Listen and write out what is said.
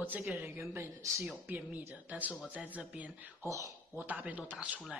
我这个人原本是有便秘的，但是我在这边哦，我大便都大出来。